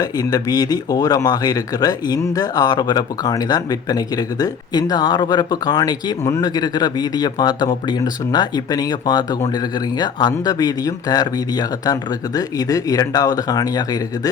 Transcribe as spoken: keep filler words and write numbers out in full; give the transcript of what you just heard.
இந்த வீதி ஓரமாக இருக்கிற இந்த ஆறு பரப்பு காணி தான் விற்பனைக்கு இருக்குது. இந்த ஆறு பரப்பு காணிக்கு முன்னுக்கு இருக்கிற வீதியை பார்த்தோம் அப்படின்னு சொன்னால் இப்போ நீங்கள் பார்த்து கொண்டிருக்கிறீங்க, அந்த வீதியும் தேர் வீதியாகத்தான் இருக்குது. இது இரண்டாவது காணியாக இருக்குது.